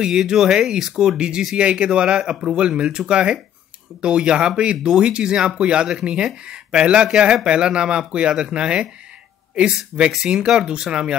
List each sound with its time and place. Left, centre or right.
0.0 s speech: centre